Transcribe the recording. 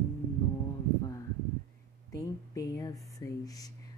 Nova. Tem peças.